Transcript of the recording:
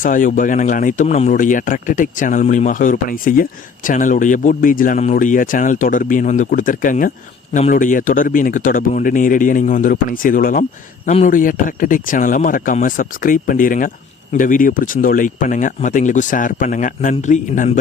விவசாய உபகரணங்கள் அனைத்தும் நம்மளுடைய Tractor Tech channel மூலியமாக விற்பனை செய்ய சேனலுடைய போட் பேஜில் நம்மளுடைய சேனல் தொடர்பு எண் வந்து கொடுத்துருக்காங்க. நம்மளுடைய தொடர்பு எனக்கு தொடர்பு கொண்டு நேரடியாக நீங்கள் வந்து விற்பனை செய்து கொள்ளலாம். நம்மளுடைய டிராக்டர்டெக் சேனலை மறக்காமல் சப்ஸ்கிரைப் பண்ணிடுங்க. இந்த வீடியோ பிடிச்சிருந்தோ லைக் பண்ணுங்கள், மற்றவங்களுக்கும் ஷேர் பண்ணுங்கள். நன்றி நண்பர்.